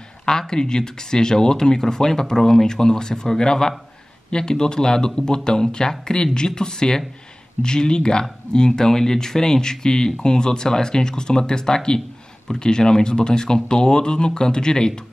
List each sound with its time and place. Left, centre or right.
0.2 s speech: left